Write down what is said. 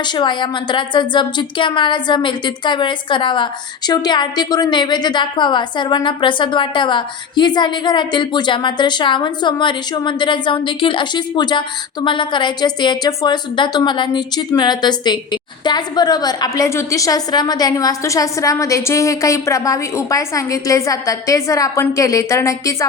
शिवाय या मंत्राचा जप जितक्या मला जमेल तितक्या वेळेस करावा. शेवटी आरती करून नैवेद्य दाखवावा, सर्वांना प्रसाद वाटावा. ही झाली घरातील पूजा. मात्र श्रावण सोमवारी शिवमंदिरात जाऊन देखील अशीच पूजा तुम्हाला करायची असते. याचे फळ सुद्धा तुम्हाला निश्चित मिळत असते. त्याचबरोबर आपल्या ज्योतिषशास्त्रामध्ये आणि वास्तुशास्त्रामध्ये जे हे काही प्रभावी उपाय सांगितले जातात ते जर आपण केले तर नक्कीच.